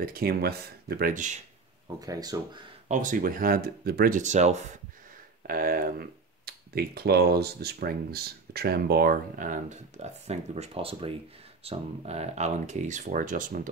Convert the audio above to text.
that came with the bridge. Okay, so obviously we had the bridge itself, the claws, the springs, the trem bar, and I think there was possibly some Allen keys for adjustment